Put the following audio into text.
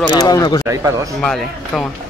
He llevado una cosa ahí para dos. Vale, toma.